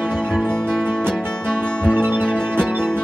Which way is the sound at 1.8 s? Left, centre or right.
Centre.